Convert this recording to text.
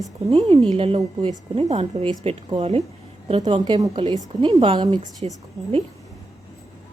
వేసుకుని నీళ్ళల్లో ఉప్పు వేసుకుని దాంట్లో వేసి పెట్టుకోవాలి. తర్వాత వంకాయ ముక్కలు వేసుకుని బాగా మిక్స్ చేసుకోవాలి.